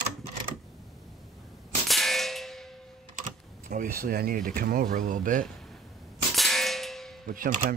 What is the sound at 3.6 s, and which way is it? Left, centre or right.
Speech, right.